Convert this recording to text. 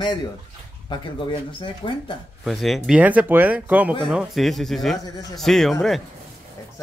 Medios, para que el gobierno se dé cuenta. Pues sí, bien se puede, ¿cómo que no? Sí, sí, sí, sí. Sí, hombre.